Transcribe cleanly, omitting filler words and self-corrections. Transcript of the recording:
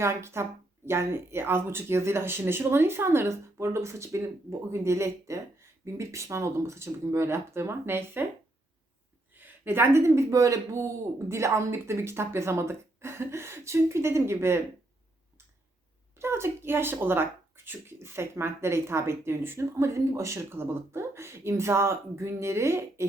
Kitap yani az buçuk yazıyla haşır neşir olan insanlarız. Bu arada bu saçı benim bugün deli etti. Bin bir pişman oldum bu saçı bugün böyle yaptığıma. Neyse. Neden dedim biz böyle bu dili anlayıp da bir kitap yazamadık? Çünkü dediğim gibi birazcık yaş olarak küçük segmentlere hitap ettiğini düşündüm. Ama dediğim gibi aşırı kalabalıktı. İmza günleri.